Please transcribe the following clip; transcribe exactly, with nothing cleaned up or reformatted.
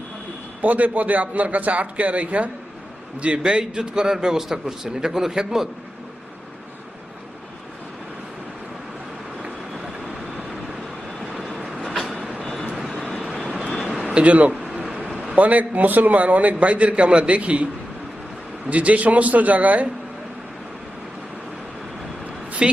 পদে পদে আপনার কাছে আটকে রেখা যে বেইজ্জত করার ব্যবস্থা করছেন, এটা কোনো খেদমত? এই জন্য অনেক মুসলমান, অনেক ভাইদেরকে আমরা দেখি যে যে সমস্ত জায়গায়।